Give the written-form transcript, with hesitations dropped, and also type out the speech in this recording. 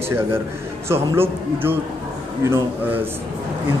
से अगर हम लोग जो इन।